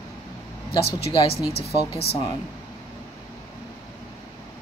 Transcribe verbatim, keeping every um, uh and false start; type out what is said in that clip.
That's what you guys need to focus on.